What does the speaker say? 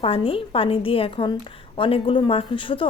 পানি দিয়ে এখন অনেকগুলো মাংস তো।